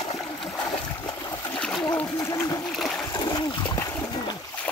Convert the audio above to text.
Oh, minchia, minchia, minchia.